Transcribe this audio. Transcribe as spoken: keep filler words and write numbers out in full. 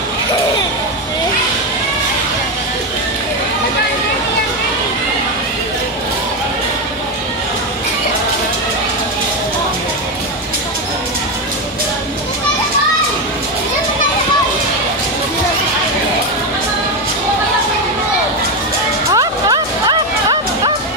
Up, up, up, up, up.